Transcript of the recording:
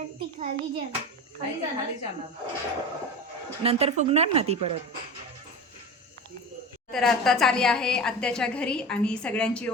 ती खाली जाणार. खाली जाणार. नंतर फुगणार ना ती परत. तर आता चाली आहे आत्याच्या घरी आणि सगळ्यांची.